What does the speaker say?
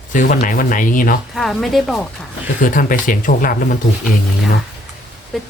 ซื้อวันไหนวันไหนอย่างนี้เนาะ ค่ะ ไม่ได้บอกค่ะ ก็คือท่านไปเสี่ยงโชคลาภแล้วมันถูกเองอย่างนี้เนาะ ไป